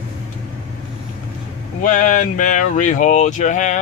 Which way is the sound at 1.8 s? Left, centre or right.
Left.